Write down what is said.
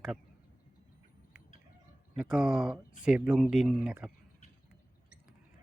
ครับ แล้วก็เสียบลงดินนะครับ